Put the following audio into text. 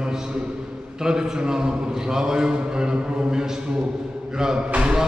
Nas tradicionalno podržavaju, to je na prvom mjestu grad Pula.